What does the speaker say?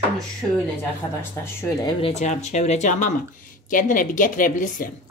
Şunu şöylece arkadaşlar şöyle evireceğim, çevireceğim ama kendine bir getirebilirsem.